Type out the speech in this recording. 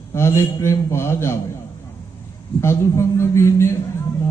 তাহলে প্রেম পাওয়া যাবে। সাধু সঙ্গ বিহীনে।